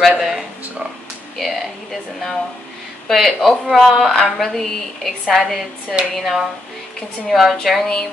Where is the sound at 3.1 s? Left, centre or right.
Centre.